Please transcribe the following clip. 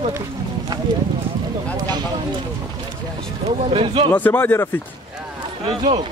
Unasemaje rafiki?